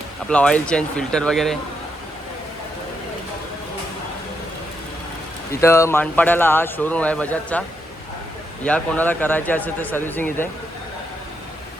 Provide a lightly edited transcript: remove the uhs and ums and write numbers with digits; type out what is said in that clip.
आपला oil change, filter वगैरे. इथं मानपाड्याला हा शोरूम आहे बजाजचा. या कोणाला करायचे असेल तर सर्व्हिसिंग इथे.